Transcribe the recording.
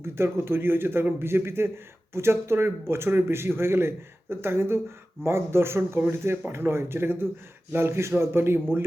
বিতর্ক তৈরি হয়েছে। তার কারণ বিজেপিতে 75 বছরের বেশি হয়ে গেলে তা কিন্তু মার্গদর্শন কমিটিতে পাঠানো হয়, যেটা কিন্তু লালকৃষ্ণ আদবানি, মুরলী।